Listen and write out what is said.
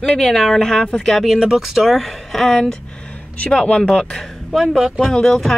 Maybe an hour and a half with Gabby in the bookstore, and she bought one book. One book, one little tiny.